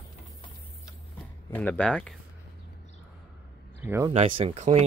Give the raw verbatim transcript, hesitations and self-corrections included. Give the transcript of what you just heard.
In the back, there you go, nice and clean.